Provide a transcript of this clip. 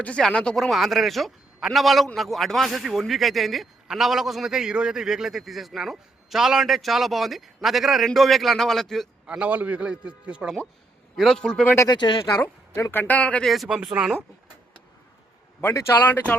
వచ్చేసి అనంతపురం, ఆంధ్రప్రదేశ్. అన్న వాళ్ళు నాకు అడ్వాన్స్ వేసి వన్ వీక్ అయితే అయింది. అన్న వాళ్ళ కోసం అయితే ఈ రోజు అయితే వెహికల్ అయితే తీసేస్తున్నాను. చాలా అంటే చాలా బాగుంది. నా దగ్గర రెండో వెహికల్ అన్న వాళ్ళు వెహికల్ అయితే తీసుకోవడము. ఈరోజు ఫుల్ పేమెంట్ అయితే చేసేసినారు. నేను కంటైనర్కి అయితే వేసి పంపిస్తున్నాను. బండి చాలా అంటే చాలా.